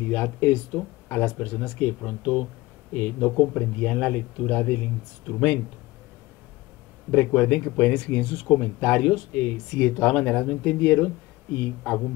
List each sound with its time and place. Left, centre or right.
0.1 s speech: left
7.1 s speech: left